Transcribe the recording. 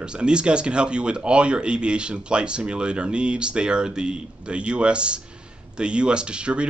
And these guys can help you with all your aviation flight simulator needs. They are the U.S. distributor.